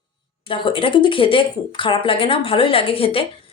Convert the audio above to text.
দেখো, এটা কিন্তু খেতে খারাপ লাগে না, ভালোই লাগে খেতে।